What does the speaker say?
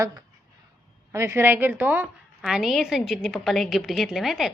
आम्ही फिरायला गेलतो आणि संचितने पप्पाला हे गिफ्ट घेतले, माहिती आहे.